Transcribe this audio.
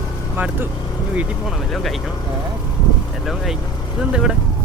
മടുത്തു, ഇനി വീട്ടിൽ പോകണം. എല്ലാം കഴിക്കണം, എല്ലാം കഴിക്കണം. ഇതെന്താ ഇവിടെ?